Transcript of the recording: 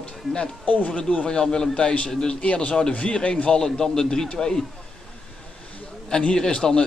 Net over het doel van Jan-Willem Thijssen. Dus eerder zou de 4-1 vallen dan de 3-2. En hier is dan de